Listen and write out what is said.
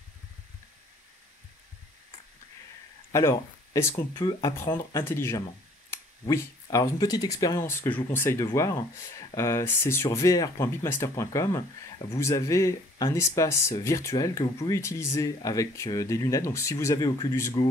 Alors, est-ce qu'on peut apprendre intelligemment ? Oui. Alors, une petite expérience que je vous conseille de voir, c'est sur vr.beapmaster.com. Vous avez un espace virtuel que vous pouvez utiliser avec des lunettes. Donc, si vous avez Oculus Go,